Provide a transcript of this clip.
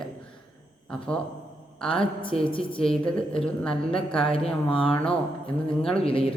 അപ്പോൾ ആ ചേച്ചി ചെയ്തത് ഒരു നല്ല കാര്യമാണോ എന്ന് നിങ്ങൾ വിലയിരുത്തുക.